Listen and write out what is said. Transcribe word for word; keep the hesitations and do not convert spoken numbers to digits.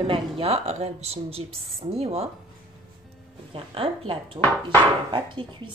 ما عليا غير باش نجيب السنيوه، bien un plateau، يجي un papier.